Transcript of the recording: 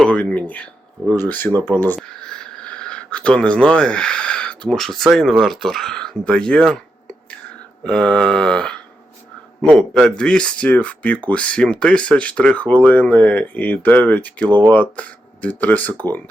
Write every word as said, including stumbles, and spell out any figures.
Він мені? Ви вже всі, напевно, знаєте. Хто не знає, тому що цей інвертор дає е, ну, п'ять тисяч двісті в піку сім тисяч три хвилини і дев'ять кіловат три секунди.